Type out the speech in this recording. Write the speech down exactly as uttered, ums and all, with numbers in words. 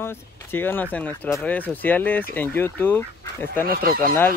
Síganos en nuestras redes sociales, en YouTube está nuestro canal.